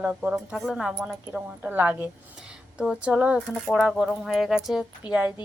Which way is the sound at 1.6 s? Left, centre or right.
Right.